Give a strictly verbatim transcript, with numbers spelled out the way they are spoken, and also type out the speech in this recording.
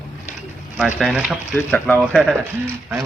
สบายใจนะครับซื้อจากเรา หาย